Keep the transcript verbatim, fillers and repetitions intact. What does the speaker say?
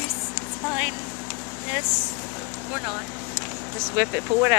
Spineness or not. Just whip it, pull it out.